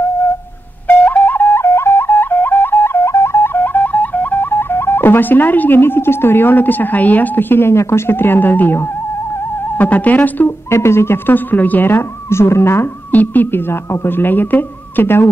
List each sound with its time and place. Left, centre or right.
0.8 s flute: left
9.8 s speech: left
10.7 s speech: left
13.1 s speech: left